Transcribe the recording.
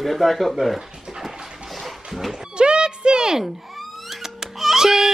Get back up there. Jackson!